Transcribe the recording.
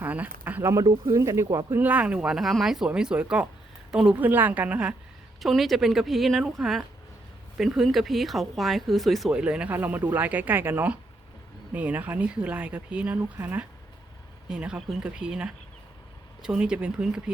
นะอ่ะเรามาดูพื้นกันดีกว่าพื้นล่างดีกว่านะคะ ไม้สวยไม่สวยก็ต้องดูพื้นล่างกันนะคะ ช่วงนี้จะเป็นกระพี้นะลูกค้า เป็นพื้นกระพี้เขาควายคือสวยๆเลยนะคะ เรามาดูลายใกล้ๆกันเนาะ นี่นะคะ นี่คือลายกระพี้นะลูกค้านะ นี่นะคะ พื้นกระพี้นะ ช่วงนี้จะเป็นพื้นกระพี้